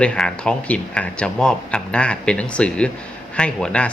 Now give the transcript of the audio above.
ริหารท้องถิ่นอาจจะมอบอำนาจเป็นหนังสือให้หัวหน้า